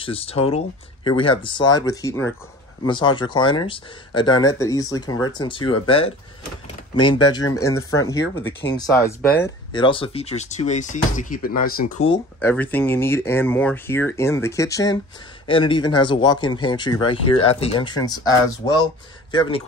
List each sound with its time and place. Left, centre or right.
0.0 s speech: centre
12.1 s speech: centre